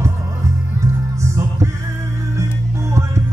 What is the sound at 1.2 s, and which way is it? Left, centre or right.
Music, right.